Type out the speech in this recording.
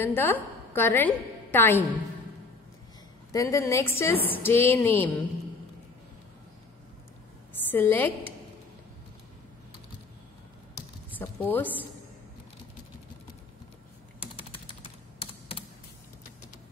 The current time. Then the next is day name. Select, suppose.